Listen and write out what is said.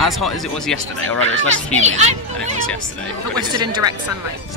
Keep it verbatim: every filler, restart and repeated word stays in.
As hot as it was yesterday, or rather it's less humid than it was yesterday. But we're stood in direct sunlight.